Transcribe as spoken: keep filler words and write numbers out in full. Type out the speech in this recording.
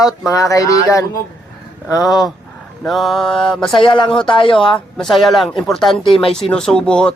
Out mga kaibigan. Oo. No, masaya lang ho tayo ha. Masaya lang. Importante may sinusubo ho.